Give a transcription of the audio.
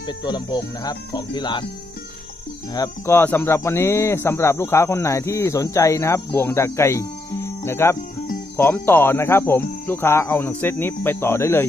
เป็นตัวลำโพงนะครับของที่ร้าน นะครับก็สำหรับวันนี้สำหรับลูกค้าคนไหนที่สนใจนะครับบ่วงดักไก่ นะครับ พร้อมต่อนะครับผมลูกค้าเอาหนึ่งเซตนี้ไปต่อได้เลย